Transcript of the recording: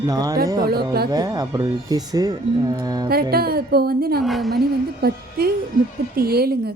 நான், அப்புறம் ரித்தீஷு. கரெக்டாக இப்போ வந்து நாங்கள் மணி வந்து 10:37ங்க.